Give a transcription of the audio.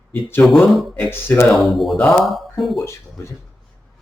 이쪽은 x가 0보다 큰 곳이고, 그지?